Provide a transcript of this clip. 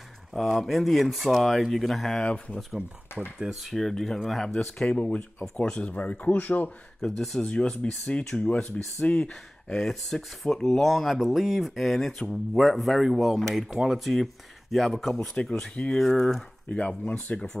In the inside, you're gonna have, let's go put this here. You're gonna have this cable, which of course is very crucial because this is USB-C to USB-C. It's 6 foot long, I believe, and it's very well made quality. You have a couple stickers here. You got one sticker for